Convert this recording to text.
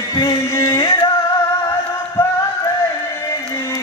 पिंजरा।